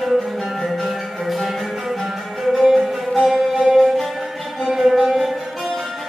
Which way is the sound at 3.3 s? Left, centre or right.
Right.